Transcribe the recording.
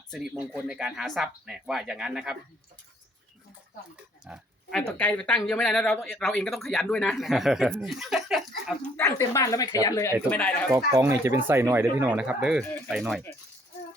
สิริมงคลในการหาทรัพย์เนี่ยว่าอย่างนั้นนะครับ ไอ้ตะไกลไปตั้งเยอะไม่ได้นะเราเองก็ต้องขยันด้วยนะ เอาตั้งเต็มบ้านแล้วไม่ขยันเลยอันนี้ก็ไม่ได้นะครับ กองนี่จะเป็นไส้หน่อยเด้อพี่น้องนะครับเด้อไส้หน่อย